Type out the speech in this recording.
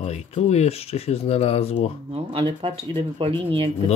O i tu jeszcze się znalazło. No, ale patrz, ile by było linii, jakby.